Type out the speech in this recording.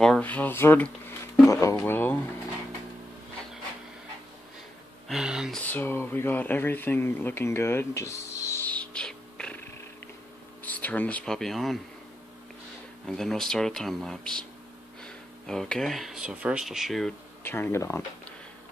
Fire hazard, but oh well. And so we got everything looking good. Just let's turn this puppy on, and then we'll start a time lapse. Okay, so first I'll show you turning it on.